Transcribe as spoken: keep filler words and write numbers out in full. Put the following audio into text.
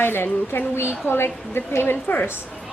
Island. Can we collect the payment first?